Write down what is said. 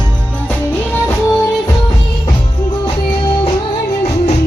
વાંસળીના સુર સુણી ગોપીઓ ભાન ભૂલી.